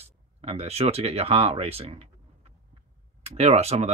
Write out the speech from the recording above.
And they're sure to get your heart racing. Here are some of the